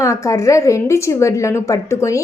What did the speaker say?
ఆ కర్ర రెండు చివర్లను పట్టుకొని.